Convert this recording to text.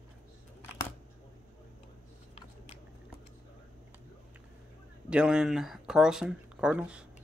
Dylan Carlson, Cardinals.